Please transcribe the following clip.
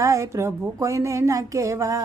પ્રભુ કોઈને ના કહેવાય.